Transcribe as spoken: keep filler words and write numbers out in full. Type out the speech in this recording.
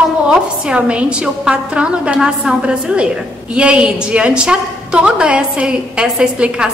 Como oficialmente o patrono da nação brasileira. E aí, diante a toda essa, essa explicação,